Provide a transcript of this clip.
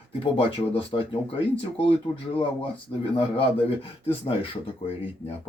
Ти побачила достатньо українців, коли тут жила, власне, в Виноградові. Ти знаєш, що таке рідня.